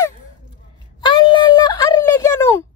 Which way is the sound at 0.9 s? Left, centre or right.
Centre.